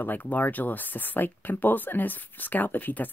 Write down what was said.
Like large little cyst-like pimples in his scalp if he doesn't.